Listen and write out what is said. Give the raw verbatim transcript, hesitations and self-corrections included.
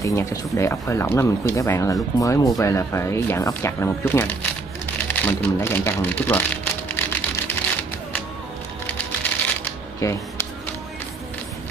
Thì nhà sản xuất để ốc hơi lỏng nên mình khuyên các bạn là lúc mới mua về là phải dặn ốc chặt lại một chút nha. Mình thì mình đã dặn chặt một chút rồi. Ok.